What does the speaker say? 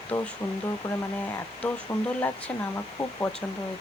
সুন্দর করে, মানে এত সুন্দর লাগছে না, আমার খুব পছন্দ হয়েছে।